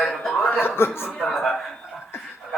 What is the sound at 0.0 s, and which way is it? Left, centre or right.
Chuckle, centre.